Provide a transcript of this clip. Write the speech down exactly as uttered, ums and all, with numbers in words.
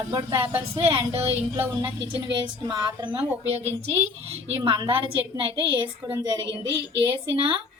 Cardboard papers and ఇంట్లో ఉన్న kitchen waste మాత్రమే ఉపయోగించి ఈ మందార చెట్టుని అయితే వేసుకోవడం జరిగింది. వేసిన.